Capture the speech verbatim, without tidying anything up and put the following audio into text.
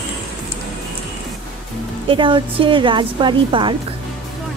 এটা হচ্ছে রাজবাড়ি পার্ক।